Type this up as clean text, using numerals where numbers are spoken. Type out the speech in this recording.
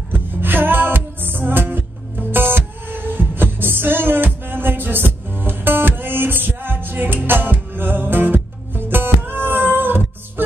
How some singers, man, they just play tragic and go. The